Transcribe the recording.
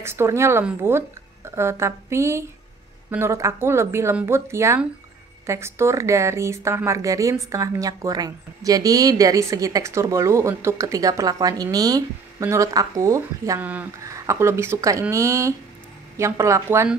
Teksturnya lembut, tapi menurut aku lebih lembut yang tekstur dari setengah margarin, setengah minyak goreng. Jadi dari segi tekstur bolu untuk ketiga perlakuan ini, menurut aku yang aku lebih suka ini yang perlakuan.